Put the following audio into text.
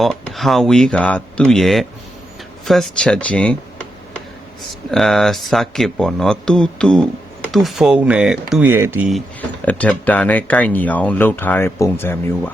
Huawei ကသူ့ရဲ့ fast charging circuit ပေါ့နော်သူ့ဖုန်းနဲ့သူ့ရဲ့ဒီ adapter နဲ့ကိုက်ညီအောင်လုပ်ထားတဲ့ပုံစံမျိုးပါ။